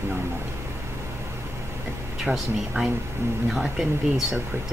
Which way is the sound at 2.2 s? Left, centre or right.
Centre.